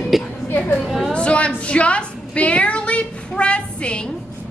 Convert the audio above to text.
So I'm just barely pressing.